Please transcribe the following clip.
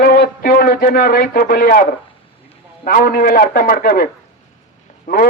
47 ಜನ ರೈತರು ಬಲಿಯಾದ್ರು. ನಾವು ನೀವೆಲ್ಲ ಅರ್ಥ ಮಾಡ್ಕೋಬೇಕು.